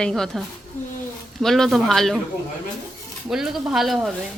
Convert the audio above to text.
এই কথা বললো তো ভালো, বললো তো ভালো হবে।